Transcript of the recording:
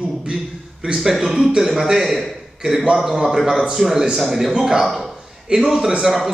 Dubbi rispetto a tutte le materie che riguardano la preparazione all'esame di avvocato e inoltre sarà